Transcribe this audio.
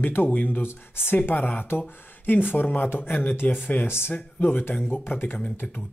Windows separato in formato NTFS dove tengo praticamente tutto.